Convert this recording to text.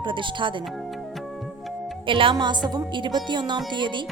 പ്രതിഷ്ഠാദിനം. എല്ലാ മാസവും 21-ാം തീയതി.